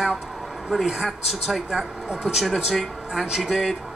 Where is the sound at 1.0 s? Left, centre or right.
Centre.